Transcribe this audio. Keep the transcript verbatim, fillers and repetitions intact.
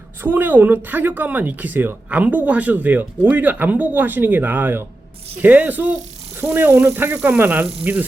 손에 오는 타격감만 익히세요. 안 보고 하셔도 돼요. 오히려 안 보고 하시는 게 나아요. 계속 손에 오는 타격감만 안- 믿으세요.